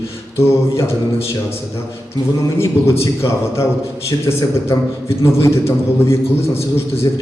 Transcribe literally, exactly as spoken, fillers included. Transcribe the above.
То я вже не навчався. Да? Тому воно мені було цікаво, да, от ще для себе там відновити там в голові, коли там ці зошити.